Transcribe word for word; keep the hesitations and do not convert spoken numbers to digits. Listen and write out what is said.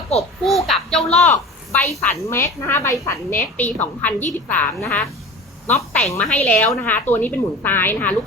ประกบคู่กับเจ้ารอก Bison Max นะคะ Bison Max ปี สองพันยี่สิบสาม นะคะ น็อปแต่งมาให้แล้วนะคะ ตัวนี้เป็นหมุนซ้ายนะคะลูก